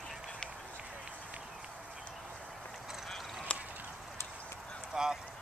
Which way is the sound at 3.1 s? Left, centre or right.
Centre.